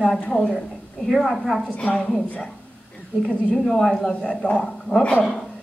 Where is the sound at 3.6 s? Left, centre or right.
Centre.